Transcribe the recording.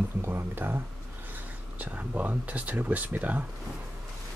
궁금합니다. 자, 한번 테스트를 해보겠습니다.